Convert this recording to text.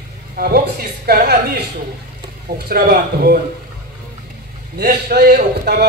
Ahabw'okusiisikara aha maisho okukira abantu boona, n'eshusha ye okutaba.